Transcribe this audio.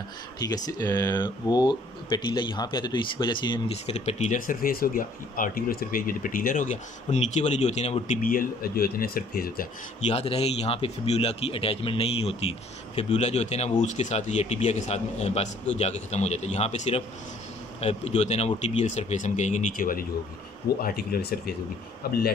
ठीक है, वो पेटीला यहाँ पे आता है, तो इस वजह से हम जिसे कहते हैं पेटीलर सरफेस हो गया, आर्टिकुलर सरफेस जो पेटीलर हो गया, और नीचे वाली जो होती है ना वो टिबियल जो होते हैं ना सरफेस होता है। याद रहे यहाँ पे फिब्यूला की अटैचमेंट नहीं होती, फिब्यूला जो होते हैं ना वो उसके साथ ये टिबिया के साथ बस जाके ख़त्म हो जाता है। यहाँ पे सिर्फ जो होते हैं ना वो टिबियल सरफेस हम कहेंगे, नीचे वाली जो होगी वो आर्टिकुलर सरफेस होगी। अब।